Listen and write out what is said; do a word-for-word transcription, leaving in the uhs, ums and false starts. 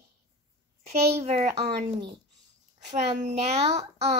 favor on me. From now on.